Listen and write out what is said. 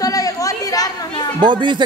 Solo llegó a tirarnos. Vos viste.